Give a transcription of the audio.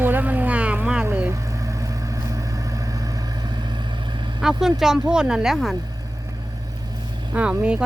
แล้วมันงามมากเลย เอาขึ้นจอมโพดนั่นแล้วหัน อ้าวมีก็